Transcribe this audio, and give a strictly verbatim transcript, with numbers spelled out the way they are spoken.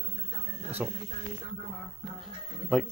So, like.